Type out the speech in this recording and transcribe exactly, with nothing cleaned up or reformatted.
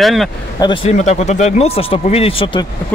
Реально, надо все время так вот отогнуться, чтобы увидеть что-то.